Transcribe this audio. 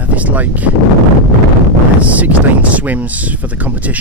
This lake has 16 swims for the competition.